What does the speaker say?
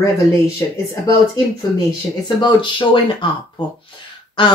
Revelation. It's about information. It's about showing up.